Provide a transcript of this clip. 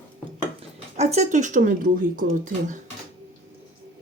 А це той, що ми другий колотили.